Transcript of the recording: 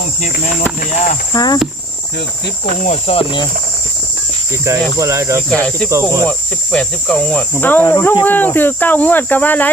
คลิปแม่นนทยา ฮะ ถือ10กว่างวดซ้อนเนี่ย ปีไก่ก็บ่หลายดอก ปีไก่10กว่างวด18 19งวด เอาลุงเอื้องถือเก้างวดก็ว่าหลาย